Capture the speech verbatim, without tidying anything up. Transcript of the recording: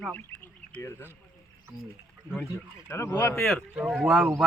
ચાલો બુઆ તેર. બુઆ ઉભા.